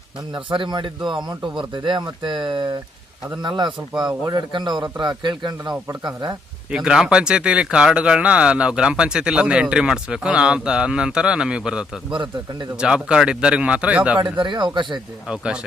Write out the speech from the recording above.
ನಮ್ ನರ್ಸರಿ ಮಾಡಿದ್ದು ಅಮೌಂಟು ಬರ್ತಿದೆ. ಮತ್ತೆ ಅದನ್ನೆಲ್ಲ ಸ್ವಲ್ಪ ಓಡಾಡ್ಕೊಂಡು ಅವ್ರ ಹತ್ರ ಕೇಳ್ಕೊಂಡು ನಾವು ಪಡ್ಕಂದ್ರೆ. ಈ ಗ್ರಾಮ ಪಂಚಾಯತಿಲಿ ಕಾರ್ಡ್ಗಳನ್ನ ನಾವು ಗ್ರಾಮ ಪಂಚಾಯತಿಲಿ ಅದನ್ನ ಎಂಟ್ರಿ ಮಾಡಿಸ್ಬೇಕು. ನಂತರ ನಮಗೆ ಬರ್ತದೆ. ಬರುತ್ತೆ ಖಂಡಿತ. ಜಾಬ್ ಕಾರ್ಡ್ ಇದ್ದರಿಗೆ ಮಾತ್ರ ಇದು. ಜಾಬ್ ಕಾರ್ಡ್ ಇದ್ದವರಿಗೆ ಅವಕಾಶ ಐತಿ. ಅವಕಾಶ.